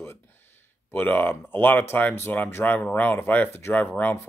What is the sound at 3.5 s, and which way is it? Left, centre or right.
Speech, left.